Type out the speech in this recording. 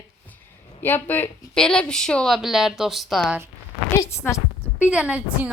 Ya belə bir şey ola bilər dostlar. Heç nə, bir dənə cin.